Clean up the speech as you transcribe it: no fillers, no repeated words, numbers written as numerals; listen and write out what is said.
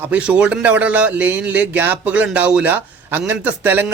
അപ്പോൾ ഈ ഷോൾഡറിന്റെ അവിടെയുള്ള ലൈനിൽ ഗ്യാപ്പുകൾ ഉണ്ടാവില്ല. അങ്ങനത്തെ സ്ഥലങ്ങൾ.